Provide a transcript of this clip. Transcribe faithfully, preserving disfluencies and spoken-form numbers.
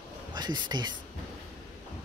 What is this?